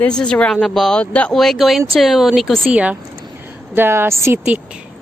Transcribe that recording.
This is roundabout. That way going to Nicosia, the city.